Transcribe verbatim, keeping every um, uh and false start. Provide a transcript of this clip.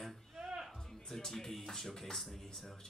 Um, it's a T P showcase thingy, so.